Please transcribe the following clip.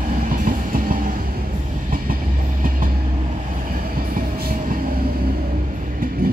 (no speech)